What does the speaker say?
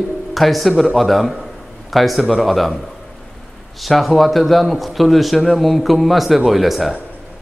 Qaysi bir odam shahvatidan qutulishini mumkin emas deb o'ylasa.